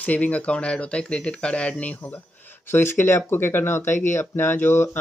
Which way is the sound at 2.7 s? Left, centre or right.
Left.